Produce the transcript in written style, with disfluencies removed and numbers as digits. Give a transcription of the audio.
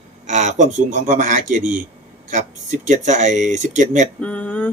ความสูงของพระมหาเจดีย์ครับ 17 เมตร อืม